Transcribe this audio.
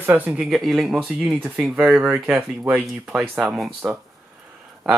First thing you can get your link monster, you need to think very, very carefully where you place that monster.